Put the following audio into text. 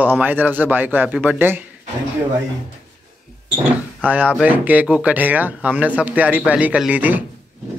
तो हमारी तरफ से भाई को happy birthday. Thank you भाई। हाँ, यहाँ पे केक वूक कटेगा, हमने सब तैयारी पहले ही कर ली थी।